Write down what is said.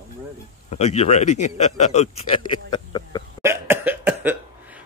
I'm ready. You ready? Okay.